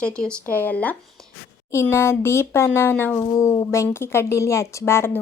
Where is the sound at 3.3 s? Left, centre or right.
Left.